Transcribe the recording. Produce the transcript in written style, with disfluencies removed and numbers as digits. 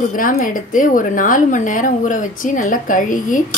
100 gram எடுத்து ஒரு 4 மணி நேரம் ஊற வச்சு நல்லா கழுகி.